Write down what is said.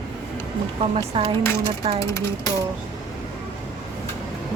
Magpamasahe muna tayo dito.